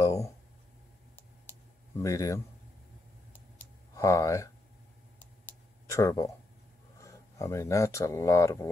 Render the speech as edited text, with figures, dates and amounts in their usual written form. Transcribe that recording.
Low, medium, high, turbo. I mean, that's a lot of